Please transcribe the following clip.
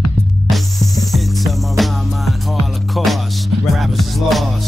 Into my rhyme mind, Holocaust. Rappers is lost.